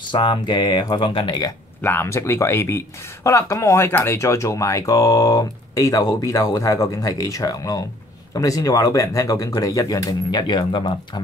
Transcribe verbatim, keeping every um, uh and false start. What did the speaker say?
三嘅開方根嚟嘅，藍色呢個 A B。好啦，咁我喺隔離再做埋個 A 逗號 B 逗號，睇下究竟係幾長咯。咁你先至話到俾人聽，究竟佢哋一樣定唔一樣噶嘛？係咪？